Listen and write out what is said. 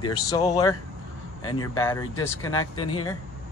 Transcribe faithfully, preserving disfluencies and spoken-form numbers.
Your solar and your battery disconnect in here.